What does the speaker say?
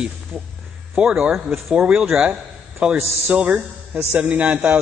Four-door with four-wheel drive. Color silver, has 79,000.